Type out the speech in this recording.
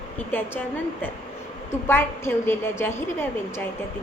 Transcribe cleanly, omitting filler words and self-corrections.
की त्याच्यानंतर तुपात ठेवलेल्या ज्या हिरव्या वेलच्या आहेत त्या.